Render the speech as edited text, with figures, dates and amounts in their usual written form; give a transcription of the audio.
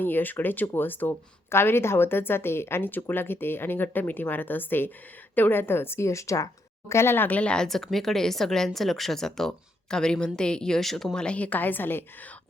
यशकडे चिकू असतो. कावेरी धावतच जाते आणि चिकूला घेते आणि घट्ट मिठी मारत असते. तेवढ्यातच यशच्या डोक्याला लागलेल्या जखमेकडे सगळ्यांचं लक्ष जातं. कावेरी म्हणते, यश, तुम्हाला हे काय झाले?